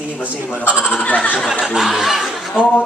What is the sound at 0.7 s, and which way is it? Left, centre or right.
Speech, right.